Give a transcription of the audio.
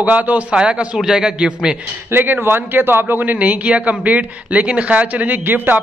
होगा तो साया का सूट जाएगा गिफ्ट में। लेकिन 1K तो आप लोगों ने नहीं किया कंप्लीट, लेकिन खैर चलें जी, गिफ्ट आप।